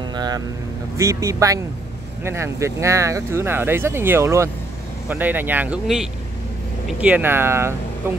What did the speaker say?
VPBank, ngân hàng Việt Nga, các thứ là ở đây rất là nhiều luôn. Còn đây là nhà hàng Hữu Nghị, bên kia là công.